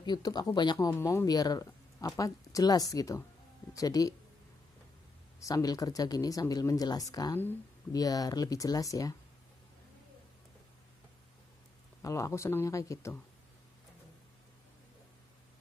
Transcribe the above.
YouTube aku banyak ngomong biar apa jelas gitu. Jadi sambil kerja gini sambil menjelaskan biar lebih jelas ya. Kalau aku senangnya kayak gitu.